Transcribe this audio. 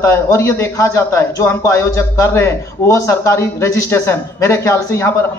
है और ये देखा जाता है जो हमको आयोजक कर रहे हैं वो सरकारी रजिस्ट्रेशन। मेरे ख्याल से यहाँ पर।